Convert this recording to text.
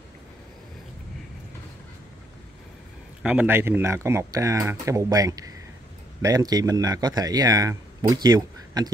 Ở bên đây thì mình có một cái bộ bàn để anh chị mình có thể buổi chiều anh chị.